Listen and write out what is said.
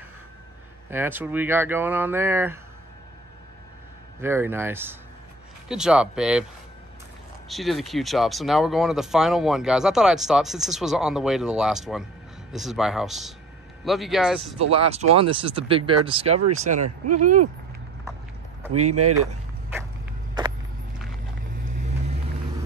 That's what we got going on there. Very nice. Good job, babe. She did a cute job. So now we're going to the final one, guys. I thought I'd stop since this was on the way to the last one. This is my house. Love you guys. This is the last one. This is the Big Bear Discovery Center. Woohoo! We made it.